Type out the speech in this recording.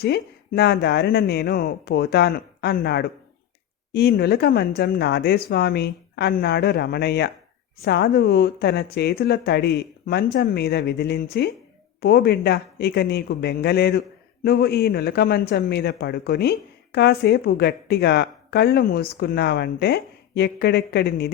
నా దారిన నేను పోతాను అన్నాడు. ఈ నులక మంచం నాదే స్వామి అన్నాడు రమణయ్య. సాధువు తన చేతుల తడి మంచం మీద విదిలించి, పో బిడ్డ, ఇక నీకు బెంగలేదు. నువ్వు ఈ నులక మంచం మీద పడుకొని కాసేపు గట్టిగా కళ్ళు మూసుకున్నావంటే ఎక్కడెక్కడి నిధి.